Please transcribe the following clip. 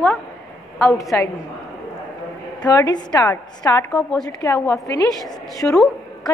हुआ? Outside. Third is start. Start का opposite क्या हुआ? फिनिश, शुरू।